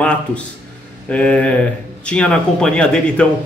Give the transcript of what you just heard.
Matos. Tinha na companhia dele então